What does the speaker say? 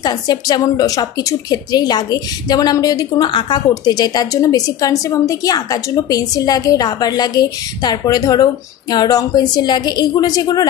Concept যেমন সব কিছুর ক্ষেত্রেই লাগে। যেমন আমরা যদি কোনো আঁকা করতে যাই, তার জন্য বেসিক কনসেপ্ট আমাদের কী, আঁকার জন্য পেন্সিল লাগে, রাবার লাগে, তারপরে ধরো রঙ পেন্সিল লাগে। এইগুলো যেগুলো।